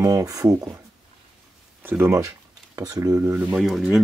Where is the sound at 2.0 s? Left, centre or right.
Right.